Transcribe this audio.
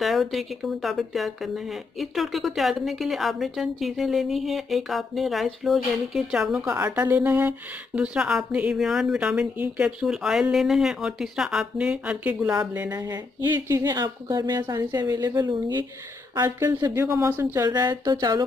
बताए हुए तरीके के मुताबिक तैयार करना है। इस टोटके को तैयार करने के लिए आपने चंद चीज़ें लेनी है। एक आपने राइस फ्लोर यानी कि चावलों का आटा लेना है, दूसरा आपने Evion vitamin E capsule oil लेना है और तीसरा आपने अर्के गुलाब लेना है। ये चीज़ें आपको घर में आसानी से अवेलेबल होंगी। आजकल सर्दियों का मौसम चल रहा है तो चावलों